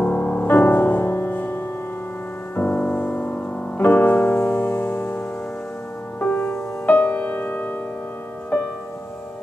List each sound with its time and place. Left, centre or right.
0.0 s music: left
6.1 s music: left